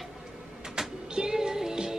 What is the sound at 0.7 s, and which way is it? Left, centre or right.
Music, right.